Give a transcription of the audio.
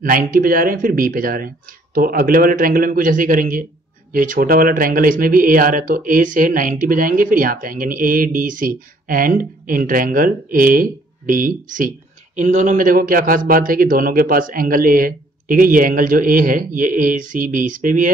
90 पे जा रहे हैं, फिर बी पे जा रहे हैं। तो अगले वाले ट्रायंगल में कुछ ऐसे ही करेंगे। ये छोटा वाला ट्रायंगल है, इसमें भी ए आ रहा है, तो ए से 90 पे जाएंगे, फिर यहाँ पे आएंगे, यानी ADC and in triangle ADC। इन दोनों में देखो क्या खास बात है कि दोनों के पास एंगल ए है, ठीक है। ये एंगल जो ए है ये ACB इस पे भी है।